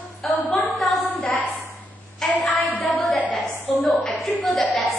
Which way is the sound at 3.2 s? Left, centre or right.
Left.